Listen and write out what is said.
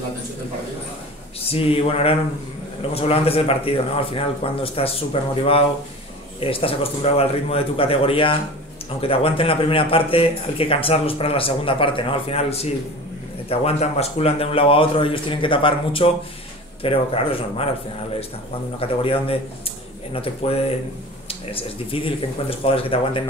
La tensión del partido. Sí, bueno, lo hemos hablado antes del partido, ¿no? Al final, cuando estás súper motivado, estás acostumbrado al ritmo de tu categoría, aunque te aguanten la primera parte, hay que cansarlos para la segunda parte, ¿no? Al final sí, te aguantan, basculan de un lado a otro, ellos tienen que tapar mucho, pero claro, es normal, al final están jugando en una categoría donde no te pueden... Es difícil que encuentres jugadores que te aguanten.